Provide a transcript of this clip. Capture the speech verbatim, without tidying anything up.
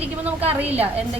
ഇരിക്കുമ്പോൾ നമുക്കറിയില്ല. എന്തൊക്കെ.